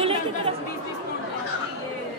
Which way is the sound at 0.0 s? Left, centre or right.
Centre.